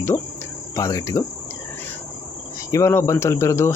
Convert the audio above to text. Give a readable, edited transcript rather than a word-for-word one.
ಪಾದಗಟ್ಟಿದು. ಇವಾಗ ನಾವು ಬಂದು ತಲುಪಿರೋದು.